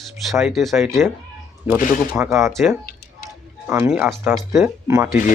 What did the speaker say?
সাইডে সাইডে যতটুকু ফাঁকা আছে আমি আস্তে আস্তে মাটি দিয়ে।